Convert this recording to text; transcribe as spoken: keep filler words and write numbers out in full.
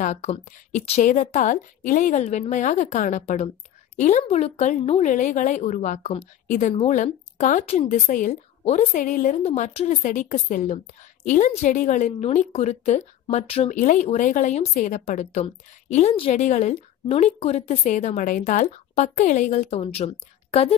உண்டாக்கும். இச்சேதத்தால் இலைகள் வெண்மையாக காணப்படும். இளம்புழுக்கள் நூல் இழைகளை உருவாக்கும். இதன் மூலம் காற்றின் திசையில் ஒரு செடியிலிருந்து மற்றொரு செடிக்கு செல்லும். இளஞ்செடிகளின் நுனிக்குருத்து மற்றும் இலை உறைகளையும் சேதப்படுத்தும். இளஞ்செடிகளில் நுனிக்குருத்து சேதமடைந்தால் பக்க இலைகள் தோன்றும். கதிர்.